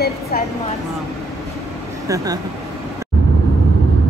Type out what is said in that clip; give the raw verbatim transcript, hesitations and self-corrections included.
Left side Mars.